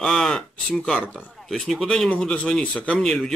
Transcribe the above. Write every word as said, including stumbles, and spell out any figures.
А сим-карта. То есть никуда не могу дозвониться. Ко мне люди.